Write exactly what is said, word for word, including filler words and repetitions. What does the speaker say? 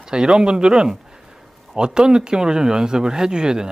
자, 이런 분들은 어떤 느낌으로 좀 연습을 해 주셔야 되냐.